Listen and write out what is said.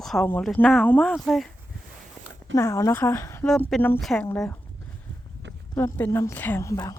เขาหมดเลยหนาวมากเลย หนาวนะคะ เริ่มเป็นน้ำแข็งแล้ว เริ่มเป็นน้ำแข็งบาง